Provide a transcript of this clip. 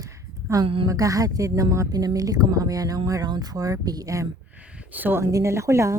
Ang maghahatid ng mga pinamili ko mamaya ng around 4 p.m. So, ang dinala ko lang